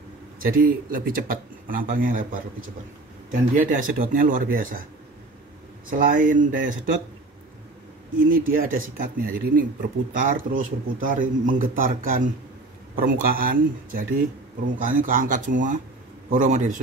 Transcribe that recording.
Jadi lebih cepat, penampangnya lebar, lebih cepat. Dan dia daya sedotnya luar biasa. Selain daya sedot, ini dia ada sikatnya. Jadi ini berputar terus berputar, menggetarkan permukaan. Jadi permukaannya keangkat semua, baru sama dia.